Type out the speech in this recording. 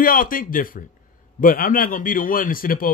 We all think different. But I'm not going to be the one to sit up over.